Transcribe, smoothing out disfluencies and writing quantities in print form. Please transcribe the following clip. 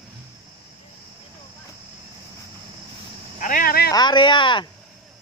Area, area. Area.